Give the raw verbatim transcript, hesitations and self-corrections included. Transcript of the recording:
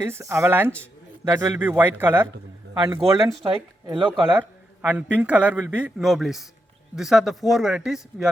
Is Avalanche, that will be white color, and Golden Strike yellow color, and pink color will be Nobilis. These are the four varieties we are.